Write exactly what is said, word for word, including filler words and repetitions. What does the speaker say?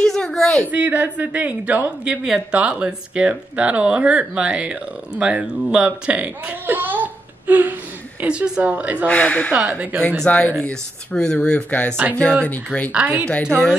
These are great. See, that's the thing. Don't give me a thoughtless gift. That'll hurt my my love tank. It's just all, it's all about the thought that goes into it. Anxiety is through the roof, guys. So if you have any great gift ideas.